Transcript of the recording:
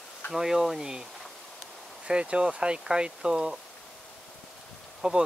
のように成長再開とほぼ。